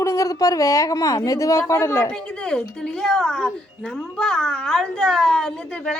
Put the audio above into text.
விடுங்கிறது பாரு, வேகமா, மெதுவா கூட இல்லை. மாட்டேங்குது. இதுலயே நம்ம ஆழ்ந்த இது.